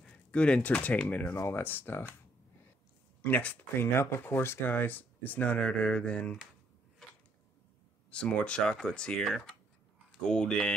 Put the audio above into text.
Good entertainment and all that stuff. Next thing up, of course, guys, is none other than some more chocolates here. Golden.